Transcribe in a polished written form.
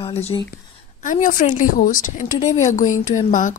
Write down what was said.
Biology. I'm your friendly host, and today we are going to embark